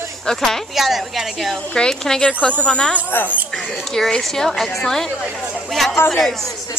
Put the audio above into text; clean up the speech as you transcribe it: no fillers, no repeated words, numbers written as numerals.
Okay. We gotta go. Great. Can I get a close-up on that? Oh. Gear ratio, excellent. We have to put our.